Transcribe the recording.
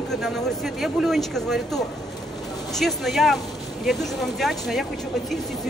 Одна, вона говорить: "Свята, я бульончика зварю", то чесно, я дуже вам вдячна. Я хочу оці всі ці.